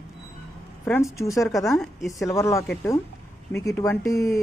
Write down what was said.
Friends చూసారు కదా ఈ సిల్వర్ లాకెట్. మీకు ఇటువంటి